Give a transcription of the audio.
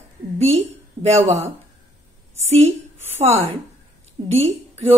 B. Baobab, C. Fern, D.